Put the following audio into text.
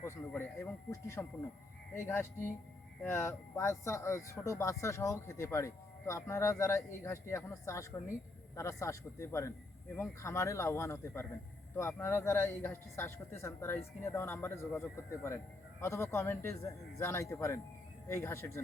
পছন্দ করে এবং পুষ্টি সম্পূর্ণ। এই ঘাসটি বাচ্চা, ছোট বাচ্চা সহ খেতে পারে। তো আপনারা যারা এই ঘাসটি এখনও চাষ করেননি তারা চাষ করতে পারেন এবং খামারে লাভবান হতে পারবেন। তো আপনারা যারা এই ঘাসটি চাষ করতে চান তারা স্ক্রিনে দেওয়া নাম্বারে যোগাযোগ করতে পারেন অথবা কমেন্টে জানাইতে পারেন এই ঘাসের জন্য।